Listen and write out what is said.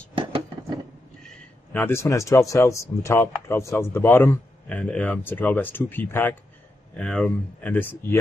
Now this one has 12 cells on the top, 12 cells at the bottom, and it's a 12S2P pack. And this